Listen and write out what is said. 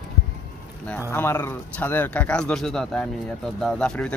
না, আমার ছাদের কাজ ধরছে তো, তাই আমি এত দাফের ভিতরে।